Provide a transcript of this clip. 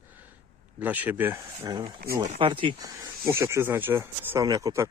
dla siebie numer partii. Muszę przyznać, że sam jako tak.